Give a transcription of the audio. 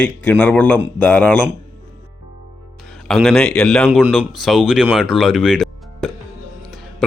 കിണർ വെള്ളം ധാരാളം. അങ്ങനെ എല്ലാം കൊണ്ടും സൗകര്യമായിട്ടുള്ള ഒരു വീട്.